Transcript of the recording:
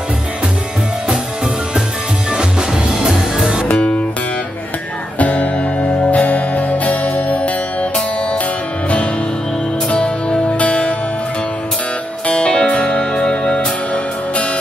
(no speech)